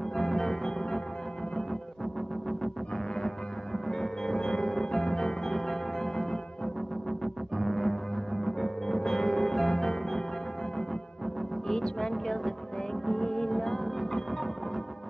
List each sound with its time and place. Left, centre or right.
0.1 s music: centre
3.2 s music: centre
11.6 s music: centre